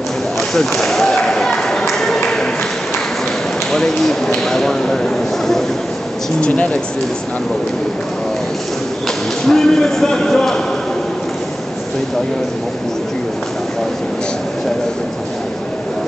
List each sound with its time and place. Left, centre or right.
0.6 s a sound: centre
3.7 s speech: centre
9.5 s speech: centre